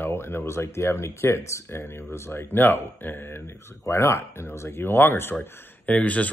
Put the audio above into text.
And it was like, do you have any kids? And he was like, no. And he was like, why not? And it was like, even longer story. And he was just